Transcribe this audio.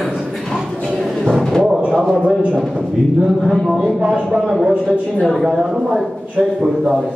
Ոչ, համաձայն չեմ։ Իմ պաշտպանը ոչ թե չի ներկայանում, այլ չեք թույլ տալիս։